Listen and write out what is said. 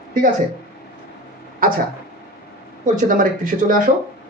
ঠিক আছে? আচ্ছা, পরিচ্ছেদ নাম্বার 31-এ চলে আসো।